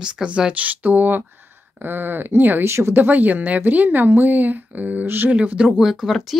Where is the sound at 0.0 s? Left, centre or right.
Centre; by 2.6 s right.